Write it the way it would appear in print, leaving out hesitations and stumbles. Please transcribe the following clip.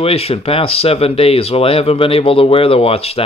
Past 7 days. Well, I haven't been able to wear the watch that